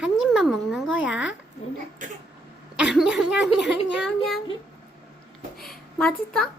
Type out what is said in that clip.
한 입만 먹는 거야. 냠냠냠냠냠냠. 맛있어?